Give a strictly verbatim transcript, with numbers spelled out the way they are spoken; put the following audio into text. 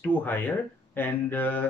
Too higher, and uh,